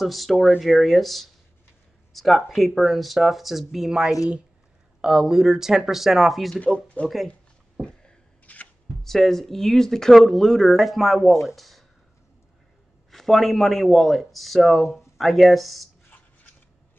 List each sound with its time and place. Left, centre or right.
0.0 s speech: centre
6.5 s speech: left
8.5 s shuffling cards: left
9.0 s speech: centre
10.8 s speech: centre
13.1 s speech: centre